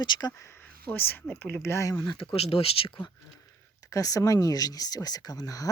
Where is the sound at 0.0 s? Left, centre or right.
Left.